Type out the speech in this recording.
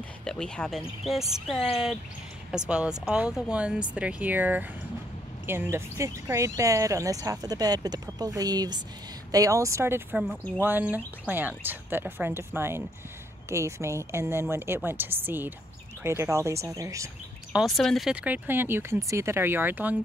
that we have in this bed, as well as all of the ones that are here in the fifth grade bed on this half of the bed with the purple leaves, they all started from one plant that a friend of mine gave me, and then when it went to seed, created all these others. Also in the fifth grade plant, you can see that our yardlong